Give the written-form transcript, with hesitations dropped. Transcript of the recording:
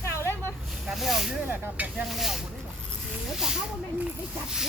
เก่าเลยมา กันแล้วเยอะแหละครับแต่แข้งแล้วหมดนี่ โอ้แต่เขาบ่แม่นได้จับ